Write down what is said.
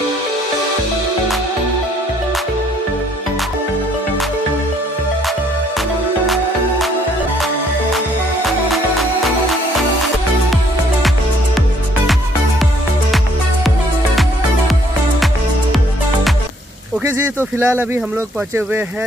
Okay जी, तो फिलहाल अभी हम लोग पहुँचे हुए हैं।